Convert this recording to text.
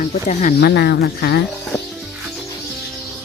ก็จะหั่นมะนาวนะคะ